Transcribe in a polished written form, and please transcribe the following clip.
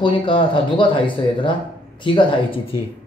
보니까 다 누가 다 있어, 얘들아? D가 다 있지, D.